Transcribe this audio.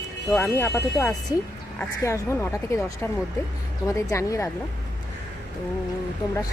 তো আমি আপাতত আসছি, আজকে আসবো 9টা থেকে 10টার মধ্যে, তোমাদের জানিয়ে রাখলাম। তো তোমরা।